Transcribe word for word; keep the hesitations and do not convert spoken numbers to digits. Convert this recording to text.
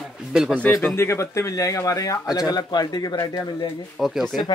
ऐसे बिल्कुल दोस्तों। बिंदी के पत्ते मिल जाएंगे हमारे यहाँ, अलग अच्छा अलग क्वालिटी की वैरायटियां मिल जाएंगी। इससे। Okay okay.